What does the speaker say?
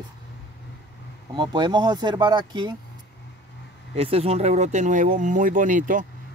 Como podemos observar aquí, este es un rebrote nuevo muy bonito.